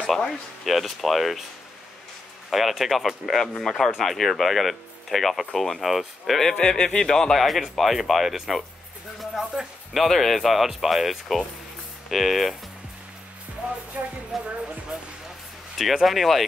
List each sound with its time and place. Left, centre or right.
0.7 s speech: centre
2.5 s speech: centre
6.6 s speech: centre
9.2 s music: centre
9.9 s speech: centre
13.6 s music: right
14.3 s speech: centre
15.8 s speech: centre